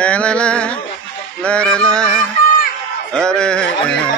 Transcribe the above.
La la la la la.